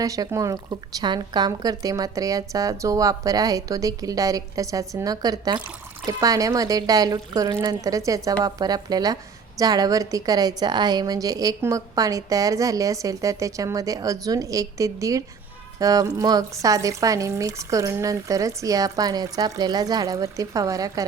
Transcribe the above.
म्हणून खूप छान काम करते. मात्र याचा जो वापर आहे तो देखील डायरेक्ट तसाच न करता ते पाण्यामध्ये डायल्यूट करून नंतरच याचा वापर आपल्याला झाडावरती करायचा आहे. म्हणजे एक मग पाणी तयार झाले असेल तर त्याच्यामध्ये अजून 1 ते 1.5 मग साधे पाणी मिक्स करून नंतरच या पाण्याचा आपल्याला झाडावरती फवारा करायचा.